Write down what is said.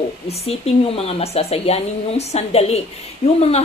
Isipin yung mga masasaya ninyong sandali, yung mga